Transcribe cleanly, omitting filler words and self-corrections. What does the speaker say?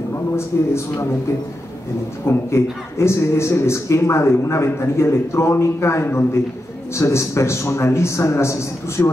No es que es solamente como que ese es el esquema de una ventanilla electrónica en donde se despersonalizan las instituciones.